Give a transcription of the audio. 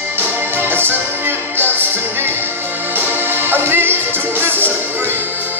It's in your destiny. I need to disagree.